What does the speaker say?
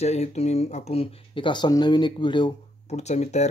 हे तुम्ही आपण एक असा नवीन एक व्हिडिओ पुढचा मी तयार.